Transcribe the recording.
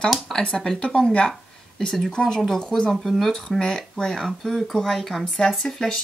Teint. Elle s'appelle Topanga. Et c'est du coup un genre de rose un peu neutre, mais ouais, un peu corail quand même. C'est assez flashy.